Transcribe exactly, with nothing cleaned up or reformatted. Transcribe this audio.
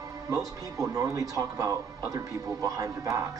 Most people normally talk about other people behind their backs.